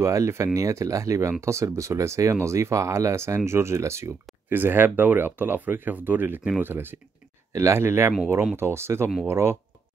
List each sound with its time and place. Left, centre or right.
0.0 s speech: right
4.5 s speech: right
7.5 s speech: right